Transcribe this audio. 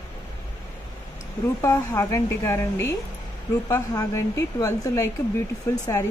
రూపా హాగంటి గారండి. Roopa Haganti 12th like beautiful sari.